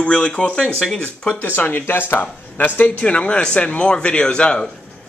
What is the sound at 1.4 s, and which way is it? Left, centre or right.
Speech, left.